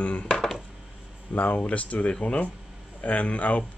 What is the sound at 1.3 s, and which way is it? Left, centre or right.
Speech, left.